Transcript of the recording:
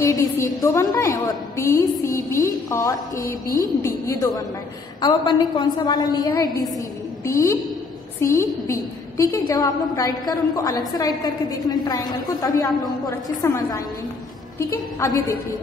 ADC एक दो बन रहे हैं और DCB और ABD ये दो बन रहे हैं। अब अपन ने कौन सा वाला लिया है, DCB, DCB, ठीक है। जब आप लोग राइट कर उनको अलग से राइट करके देखना ट्रायंगल को, तभी आप लोगों को अच्छे समझ आएंगे, ठीक है। अब ये देखिए।